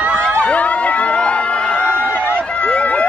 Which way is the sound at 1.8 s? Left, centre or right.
Left.